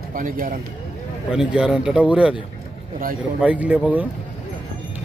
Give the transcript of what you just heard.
పని గ్యారంటీ. పని గ్యారంటీ అట. ఊరే అది? పైకి లేపదు.